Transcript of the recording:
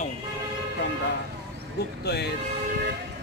From the Gupta age.